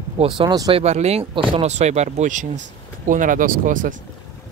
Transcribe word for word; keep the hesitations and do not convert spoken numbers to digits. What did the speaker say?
O son los Suay Barlín o son los Suay Barbuchins. Una de las dos cosas.